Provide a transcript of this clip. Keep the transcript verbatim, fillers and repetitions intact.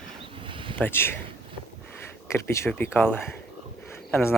Печі. Кирпіч випікали. Я не знаю.